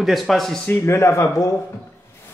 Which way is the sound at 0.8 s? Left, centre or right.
Left.